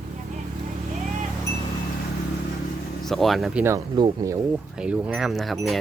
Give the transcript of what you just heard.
สะอ่อนนะพี่น้องลูกนี่โอ้ให้ลูกงามนะครับแม่